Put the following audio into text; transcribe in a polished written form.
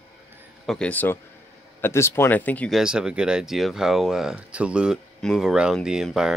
Okay, so at this point I think you guys have a good idea of how to loot, move around the environment.